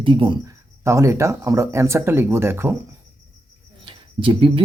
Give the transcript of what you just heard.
দ্বিগুণ। তাহলে এটা আমরা অ্যান্সারটা লিখবো, দেখো যে বিবৃতি।